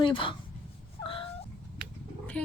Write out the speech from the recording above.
Unbelievable.